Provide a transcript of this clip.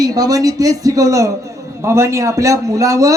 बाबांनी तेच शिकवलं. बाबांनी आपल्या मुलावर.